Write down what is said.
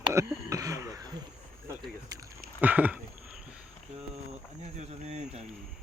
부탁드리겠습니다. 네. 안녕하세요. 저는 저기.